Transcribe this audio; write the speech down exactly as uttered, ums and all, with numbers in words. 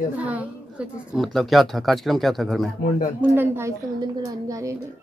हाँ, सतीश। मतलब क्या था कार्यक्रम, क्या था घर में? मुंडन। मुंडन था, इसका मुंडन करवाने जा रहे थे।